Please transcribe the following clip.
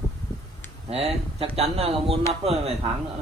Thế chắc chắn là muốn nắp rồi vài tháng nữa.